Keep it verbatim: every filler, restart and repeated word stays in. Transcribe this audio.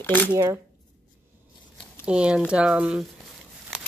In here. And um,